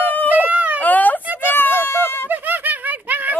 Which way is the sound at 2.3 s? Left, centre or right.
Right.